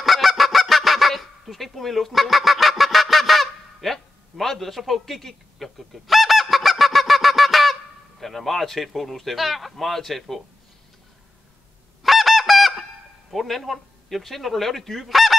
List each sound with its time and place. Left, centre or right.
0.0 s goose: centre
8.2 s a man's voice: centre
12.0 s goose: centre
13.3 s speech: centre